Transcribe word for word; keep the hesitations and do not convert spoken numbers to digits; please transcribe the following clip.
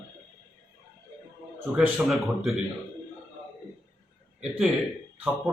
চোখের সামনে ঘটতে দিল। এতে থাপ্পড়।